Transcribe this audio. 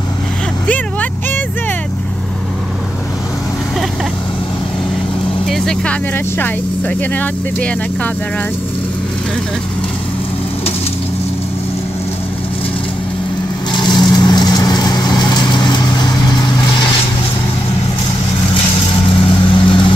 Dear, what is it? He's a camera shy, so he cannot be in a cameras.